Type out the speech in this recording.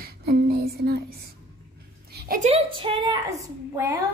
And there's the nose. It didn't turn out as well.